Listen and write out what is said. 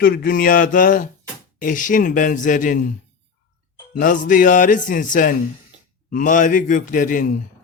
Dünyada eşin benzerin. Nazlı yarisin sen, mavi göklerin.